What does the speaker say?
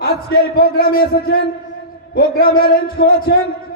আজকে এই প্রোগ্রামে এসেছেন, প্রোগ্রাম অ্যারেঞ্জ করেছেন।